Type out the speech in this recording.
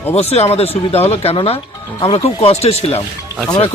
অবশ্যই আমাদের সুবিধা হলো, কেননা আমরা খুব কষ্টে ছিলাম। আমরা।